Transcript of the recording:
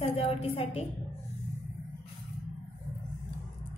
सजावटीसाठी.